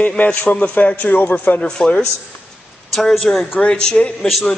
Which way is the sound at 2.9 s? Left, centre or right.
Centre.